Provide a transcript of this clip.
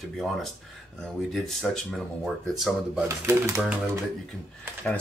To be honest, we did such minimal work that some of the buds did burn a little bit. You can kind of